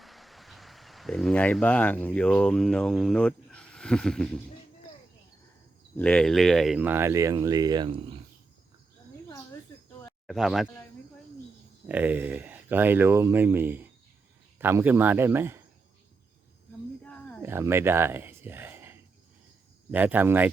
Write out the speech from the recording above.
เป็นไงบ้างโยมนงนุช เรื่อยๆมาเรียงเรียง ตอนนี้ความรู้สึกตัว ภาพมา อะไรไม่ค่อยมี เออก็ให้รู้ไม่มีทำขึ้นมาได้ไหม ทำไม่ได้ ทำไม่ได้ใช่แล้วทำไง